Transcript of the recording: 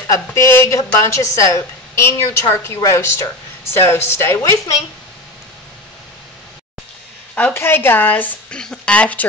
A big bunch of soap in your turkey roaster. So stay with me. Okay guys, after